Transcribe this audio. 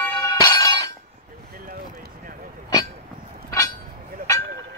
Le busqué el lado medicinal, ¿viste?